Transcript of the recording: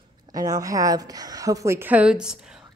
And I'll have hopefully codes.